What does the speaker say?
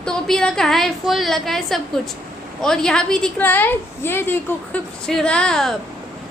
टोपी रखा है, फूल रखा है, सब कुछ। और यहाँ भी दिख रहा है, ये देखो खूबसूरत।